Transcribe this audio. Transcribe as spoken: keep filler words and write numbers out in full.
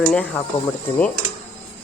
ಹಾಕೊಂಬಿಡ್ತೀನಿ.